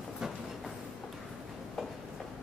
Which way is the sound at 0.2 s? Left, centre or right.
Centre.